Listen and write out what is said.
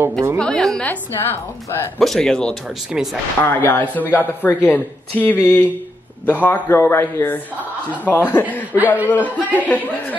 It's probably a mess now, but we'll show you guys a little tour. Just give me a second. All right, guys. So we got the freaking TV, the hot girl right here. Stop. She's falling. We got a little.